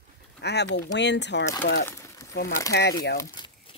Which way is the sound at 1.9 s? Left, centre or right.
Centre.